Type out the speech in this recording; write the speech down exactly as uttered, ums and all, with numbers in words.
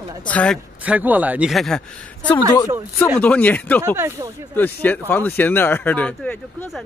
才才过来，你看看，这么多这么多年都都闲房子闲那儿，对对，就搁在。